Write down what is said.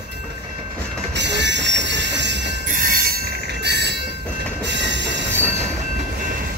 (no speech)